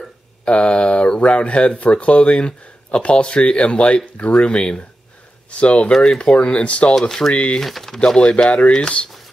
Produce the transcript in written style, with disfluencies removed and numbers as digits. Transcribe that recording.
Round head for clothing, upholstery, and light grooming. So very important, install the 3 AA batteries.